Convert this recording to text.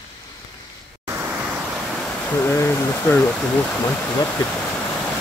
So then the ferry up the water, mate, up.